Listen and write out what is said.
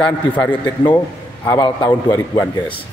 Di Vario Techno awal tahun 2000-an guys.